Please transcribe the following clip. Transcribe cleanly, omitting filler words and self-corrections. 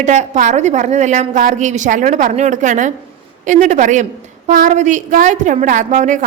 എന്നിട്ട് പാർവതി പറഞ്ഞതെല്ലാം ഗാർഗി വിശാലിനോട് പറഞ്ഞു കൊടുക്കുകയാണ്. എന്നിട്ട് പറയും, പാർവതി ഗായത്രി അമ്മയുടെ ആത്മാവിനെ.